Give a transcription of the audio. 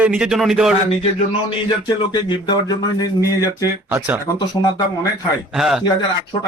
নিজের জন্য নিতে পারবে। হ্যাঁ, নিজের জন্য নিয়ে যাচ্ছে লোকে, গিফট দেওয়ার জন্য নিয়ে যাচ্ছে। আচ্ছা। এখন তো সোনার দাম অনেক হাই। 80,800।